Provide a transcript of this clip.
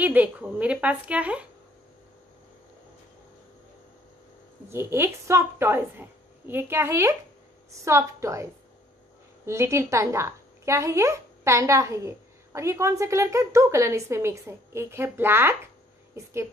ये देखो मेरे पास क्या है, ये एक सॉफ्ट टॉयज है। ये क्या है? एक soft toys, little panda. क्या है ये? पैंडा है ये। और ये कौन से कलर का है? दो कलर इसमें मिक्स है, एक है ब्लैक, इसके।